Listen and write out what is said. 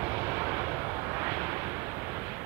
(no speech)